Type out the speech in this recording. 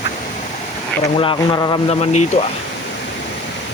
Parang wala akong nararamdaman dito ah.